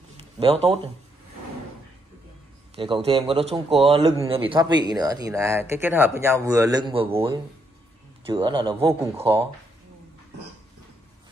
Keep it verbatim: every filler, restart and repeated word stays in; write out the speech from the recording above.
Béo tốt. Thì cộng thêm có đốt sống cổ lưng nó bị thoát vị nữa thì là cái kết hợp với nhau vừa lưng vừa gối chữa là nó vô cùng khó.